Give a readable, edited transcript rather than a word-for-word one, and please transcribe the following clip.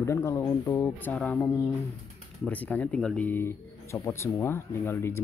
Kemudian kalau untuk cara membersihkannya tinggal dicopot semua, tinggal di.